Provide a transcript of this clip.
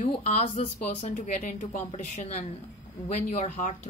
You ask this person to get into competition and win your heart through.